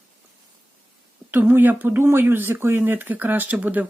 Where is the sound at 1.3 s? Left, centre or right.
Right.